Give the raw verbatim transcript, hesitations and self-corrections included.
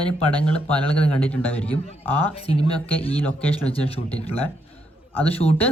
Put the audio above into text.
പടങ്ങൾ പല ആൾക്കാരും കണ്ടിട്ടുണ്ടായിരിക്കും. ആ സിനിമയൊക്കെ ഈ ലൊക്കേഷനിൽ വെച്ചാണ് ഷൂട്ട് ചെയ്തിട്ടുള്ളത്. അത് ഷൂട്ട്.